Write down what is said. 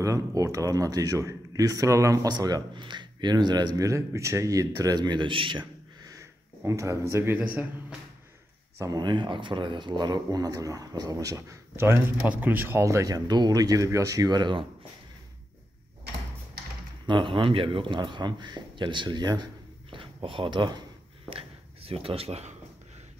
O'rtalar натяжной. Lyustralar ham osilgan. Bu yerimiz razmeri 3'e 7 razmerda tushgan. O'ng tarafimizda bu yerda esa zamonaviy akfa radiatorlari o'rnatilgan. Joyimiz под ключ holda ekan, to'g'ri kirib yashayveradigan. Narxi ham gap yo'q, narxi ham kelishilgan bahoda, yurtdoshlar.